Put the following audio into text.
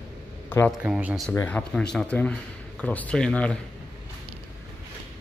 Klatkę można sobie chapnąć na tym. Cross trainer.